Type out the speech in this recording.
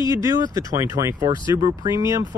Do you do with the 2024 Subaru Premium